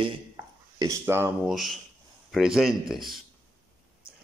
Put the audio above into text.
Estamos presentes.